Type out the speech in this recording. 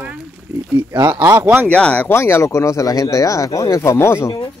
Juan ya lo conoce la gente ya. Juan es famoso.